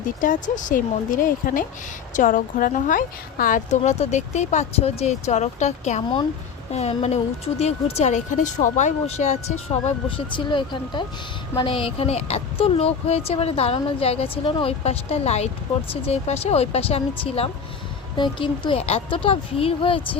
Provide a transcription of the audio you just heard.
মন্দিরটা আছে, সেই মন্দিরে এখানে চড়ক ঘোরানো হয়। আর তোমরা তো দেখতেই পাচ্ছ যে চড়কটা কেমন মানে উঁচু দিয়ে ঘুরছে। আর এখানে সবাই বসে আছে, সবাই বসেছিল এখানটায়। মানে এখানে এত লোক হয়েছে, মানে দাঁড়ানোর জায়গা ছিল না। ওই পাশটা লাইট পড়ছে যেই পাশে, ওই পাশে আমি ছিলাম, কিন্তু এতটা ভিড় হয়েছে।